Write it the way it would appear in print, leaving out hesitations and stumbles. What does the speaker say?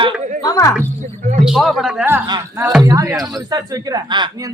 மாமா, நீ கோவப்படாத. நான் யாரு என்னன்னு விசாரிச்சு வைக்கிறேன். நீ.